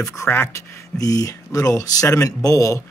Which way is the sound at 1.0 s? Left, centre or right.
Left.